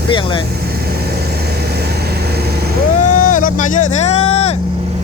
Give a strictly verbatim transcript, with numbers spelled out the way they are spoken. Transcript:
เปี้ยงเลย เออรถมาเยอะแท้